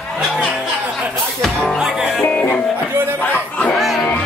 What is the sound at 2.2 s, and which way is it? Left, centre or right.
Music, left.